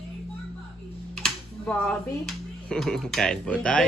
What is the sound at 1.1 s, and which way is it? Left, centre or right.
Speech, centre.